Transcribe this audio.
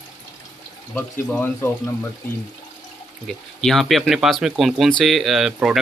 Bakshi Bhavan shop number 3। Okay, यहाँ पे अपने पास में कौन कौन से प्रोडक्ट?